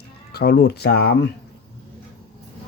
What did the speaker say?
เขารูด3